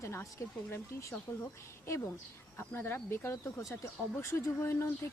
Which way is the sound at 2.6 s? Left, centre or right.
Left.